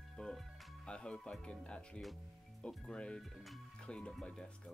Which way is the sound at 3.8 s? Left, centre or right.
Centre.